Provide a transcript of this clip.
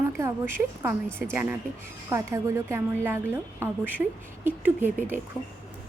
আমাকে অবশ্যই কমেন্টসে জানাবে। কথাগুলো কেমন লাগলো অবশ্যই একটু ভেবে দেখো।